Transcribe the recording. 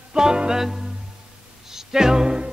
Poppen stil.